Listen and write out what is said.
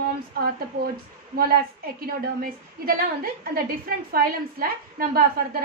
Arthropods, molluscs, echinoderms, இதெல்லாம் வந்து அந்த டிஃப்ரெண்ட் ஃபைலம்ஸில் நம்ம ஃபர்தராக.